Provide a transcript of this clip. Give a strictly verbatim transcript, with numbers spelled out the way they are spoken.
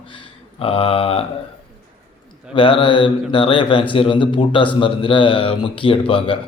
வேறு நிறைய ஃபேன்சியர் வந்து பூட்டாஸ் மருந்தில் முக்கி எடுப்பாங்க.